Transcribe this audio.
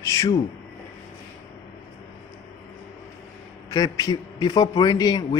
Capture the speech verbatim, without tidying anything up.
Shoe. Okay, before printing, we.